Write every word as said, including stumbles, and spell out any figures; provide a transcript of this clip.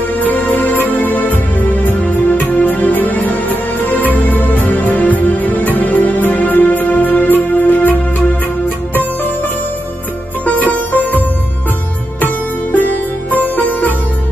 (no speech)